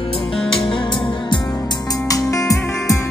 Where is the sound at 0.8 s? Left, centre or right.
Left.